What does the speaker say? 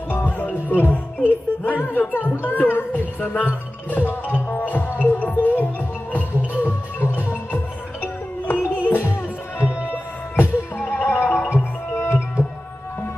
ความบริสุทธิ์ ให้กับคุณโจรกฤษณะ ดูสิ ทำไงดีเนี่ย